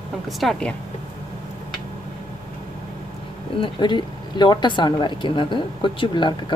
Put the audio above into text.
നമുക്ക് സ്റ്റാർട്ട് ചെയ്യാം. ഇന്ന് ഒരു ലോട്ടസാണ് വരയ്ക്കുന്നത്. കൊച്ചു പിള്ളേർക്കൊക്കെ.